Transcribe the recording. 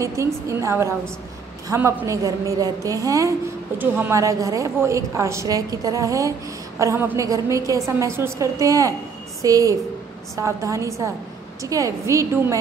Things in our house. हम अपने घर में रहते हैं और जो हमारा घर है वो एक आश्रय की तरह है और हम अपने घर में कैसा महसूस करते हैं? सेफ, सावधानी सा, ठीक है। We do.